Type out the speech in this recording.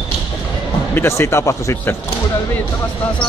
Mitäs siinä tapahtui sitten? 6-5 vastaan.